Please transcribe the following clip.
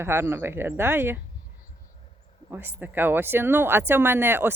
Гарно виглядає. Ось така осінь. Ну, а це в мене.